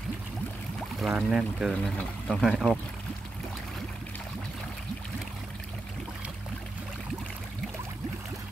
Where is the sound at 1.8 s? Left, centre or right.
Centre.